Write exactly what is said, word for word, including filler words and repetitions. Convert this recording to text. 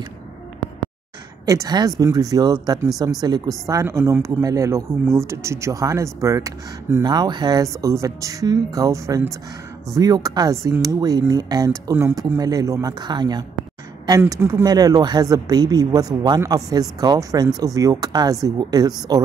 It has been revealed that Musa Mseleku's son Nompumelelo, who moved to Johannesburg, now has over two girlfriends, Vuyokazi Nciweni and Nompumelelo Makhanya. And Mpumelelo has a baby with one of his girlfriends, Vuyokazi, who is already.